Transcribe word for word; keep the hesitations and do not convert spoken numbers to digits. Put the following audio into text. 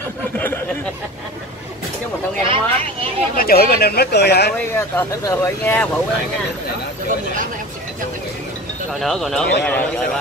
Chứ mình đâu nghe không hết. Nó chửi mình nó cười hả? Tôi tôi nghe phụ đó nha. Rồi nữa, rồi nữa.